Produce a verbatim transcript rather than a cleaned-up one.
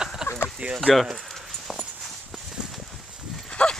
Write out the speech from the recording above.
Go.